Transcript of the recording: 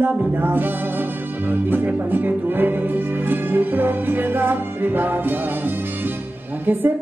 La mirada y sepan que tú eres mi propiedad privada, para que sepan.